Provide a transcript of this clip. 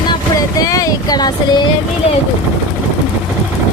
చిన్నప్పుడైతే ఇక్కడ అసలు ఏమీ లేదు.